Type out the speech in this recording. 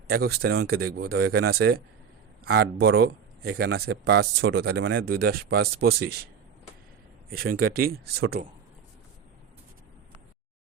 একক স্থানীয় অঙ্কে দেখব। তো এখানে আছে 8 বড়, এখানে আছে 5 ছোট, তাহলে মানে 2 10 5 25, এই সংখ্যাটি ছোট।